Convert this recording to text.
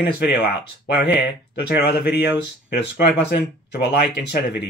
This video out. While you're here, go check out our other videos, hit the subscribe button, drop a like, and share the video.